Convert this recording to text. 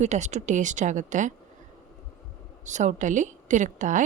ಉಪ್ಪಿಟ್ಟು ಅಷ್ಟು ಟೇಸ್ಟ್ ಆಗುತ್ತೆ. ಸೌಟಲ್ಲಿ ತಿರುಗ್ತಾ.